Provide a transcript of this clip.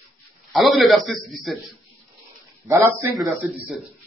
Allons le verset 17. Galates 5, le verset 17.